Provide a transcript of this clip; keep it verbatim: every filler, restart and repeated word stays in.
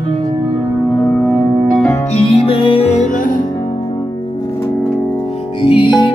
Imele.